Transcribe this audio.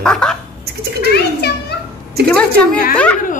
இங்க வா சாமி.